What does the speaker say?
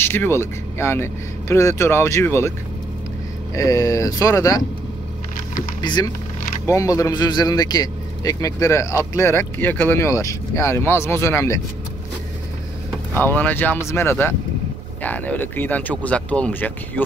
Bir balık. Yani predatör, avcı bir balık. Sonra da bizim bombalarımızın üzerindeki ekmeklere atlayarak yakalanıyorlar. Yani mazmoz önemli. Avlanacağımız merada yani öyle kıyıdan çok uzakta olmayacak.